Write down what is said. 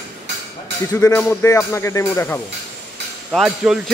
কিছুদিনের মধ্যেই আপনাকে ডেমো দেখাবো। কাজ চলছে।